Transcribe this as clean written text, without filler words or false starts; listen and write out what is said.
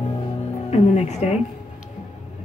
And the next day?